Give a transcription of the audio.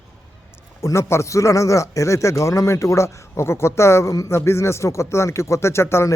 ఉన్న పరిస్థితులు అనగా ఏదైతే గవర్నమెంట్ కూడా ఒక కొత్త బిజినెస్ను, కొత్త దానికి కొత్త చట్టాలను.